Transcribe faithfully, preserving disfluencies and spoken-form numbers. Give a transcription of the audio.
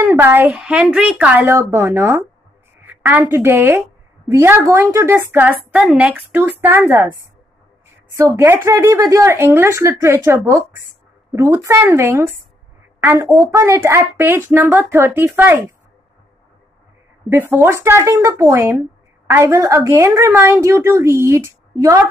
By Henry Cuyler Bunner, and today we are going to discuss the next two stanzas. So get ready with your English literature books, Roots and Wings, and open it at page number thirty-five. Before starting the poem, I will again remind you to read your